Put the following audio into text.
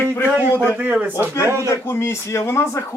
Прийде і приходить, опять подивиться, де буде комісія, вона заходить.